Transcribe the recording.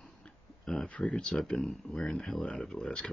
Fragrance I've been wearing the hell out of the last couple.